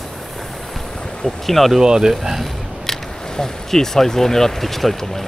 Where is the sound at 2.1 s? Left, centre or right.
Centre.